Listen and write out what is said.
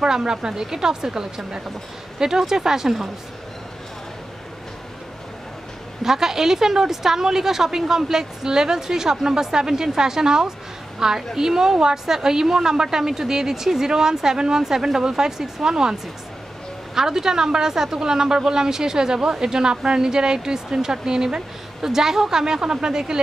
আমরা আপনাদেরকে টপসের কালেকশন দেখাবো। এটা হচ্ছে fashion house, Dhaka Elephant Road, Eastern Mallika shopping complex, level 3, shop number 17, fashion house. আর imo, WhatsApp, imo নাম্বারটা আমি একটু দিয়ে দিচ্ছি, 01717556116। আরও দুটা নাম্বার আছে, এতগুলো নাম্বার বললে আমি শেষ হয়ে যাব, এর জন্য আপনারা নিজেরা একটু স্ক্রিনশট নিয়ে নেবেন। তো যাই হোক, আমি এখন আপনাদেরকে